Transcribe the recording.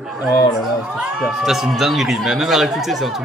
Oh là là, c'était super ça. Ça, c'est une dinguerie, mais même à réécouter, c'est un truc.